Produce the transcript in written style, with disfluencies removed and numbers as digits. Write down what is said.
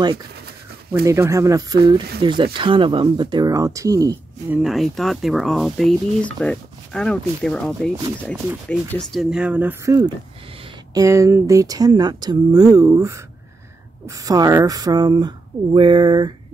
Like when they don't have enough food, there's a ton of them, but they were all teeny. And I thought they were all babies, but I don't think they were all babies. I think they just didn't have enough food. And they tend not to move far from where